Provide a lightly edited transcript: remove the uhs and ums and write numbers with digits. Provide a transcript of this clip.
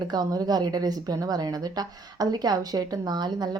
എടുക്കാവുന്ന ഒരു കറിയുടെ റെസിപ്പിയാണ് പറയണത് കേട്ടോ. അതിലേക്ക് ആവശ്യമായിട്ട് 4 നല്ല